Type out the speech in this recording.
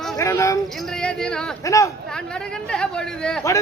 இன்றைய தினம் நான் வருகின்ற பொழுது.